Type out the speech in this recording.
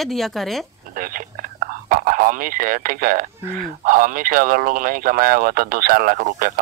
दिया करें। देखिए, हम ही से, ठीक है, हम ही से अगर लोग नहीं कमाया होगा तो 2-4 लाख रुपया।